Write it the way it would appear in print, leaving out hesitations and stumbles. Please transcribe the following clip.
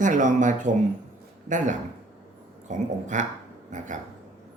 ท่านลองมาชมด้านหลัง ขององค์พระนะครับ